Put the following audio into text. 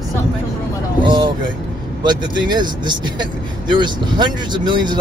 Something room at all. Oh, okay. But the thing is, this guy, there was hundreds of millions of